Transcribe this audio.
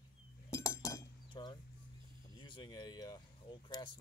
Turn. I'm using a old Craftsman.